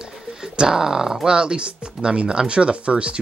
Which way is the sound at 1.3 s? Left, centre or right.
Right.